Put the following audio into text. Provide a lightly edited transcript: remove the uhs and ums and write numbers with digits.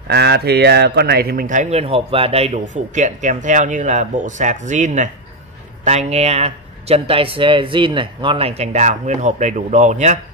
Con này thì mình thấy nguyên hộp và đầy đủ phụ kiện kèm theo như là bộ sạc zin này, tai nghe, chân tay xe zin này, ngon lành cành đào, nguyên hộp đầy đủ đồ nhé.